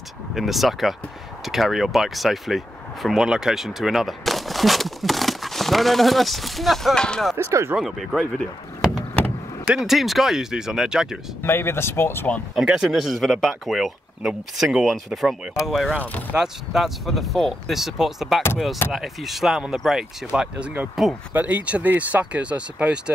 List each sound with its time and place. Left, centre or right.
0.3 s speech: centre
7.3 s speech: right
7.7 s speech: centre
9.8 s speech: centre
11.4 s speech: left
12.5 s speech: centre
16.0 s speech: left
16.3 s speech: centre
20.3 s speech: centre